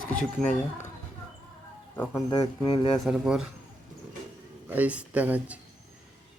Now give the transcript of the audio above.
কিছু কিনা যাক। ওখান থেকে কিনে নিয়ে আসার পর গাইস দেখাচ্ছি।